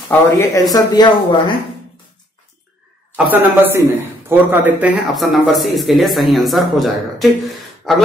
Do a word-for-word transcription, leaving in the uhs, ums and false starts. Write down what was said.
और ये आंसर दिया हुआ है option number C में, फोर का देखते हैं, option number C इसके लिए सही आंसर हो जाएगा। ठीक, अगला।